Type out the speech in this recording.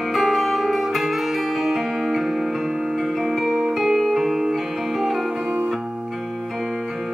(no speech)